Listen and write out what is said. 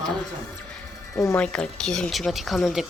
Oh my god, 기생충한테 감염됐.